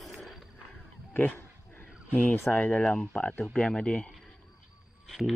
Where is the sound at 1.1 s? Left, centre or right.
Left.